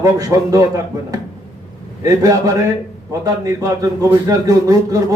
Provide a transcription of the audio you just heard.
এবং সন্দেহ থাকবে না। এই ব্যাপারে প্রধান নির্বাচন কমিশনারকে অনুরোধ করব।